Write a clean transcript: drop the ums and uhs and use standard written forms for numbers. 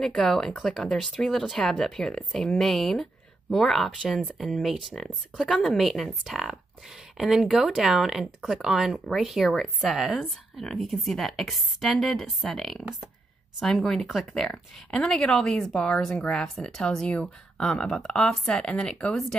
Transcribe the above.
To go and click on, there's three little tabs up here that say Main, More Options, and Maintenance. Click on the Maintenance tab and then go down and click on right here where it says, I don't know if you can see that, Extended Settings. So I'm going to click there. And then I get all these bars and graphs, and it tells you about the offset, and then it goes down.